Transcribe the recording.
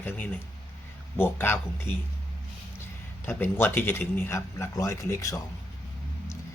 ครั้งที่1บวก9คงที่ ถ้าเป็นงวดที่จะถึงนี่ครับ หลักร้อยคือเลข2